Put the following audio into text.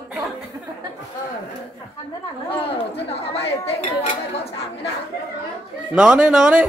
Nó ꞌnị, nó ꞌnị.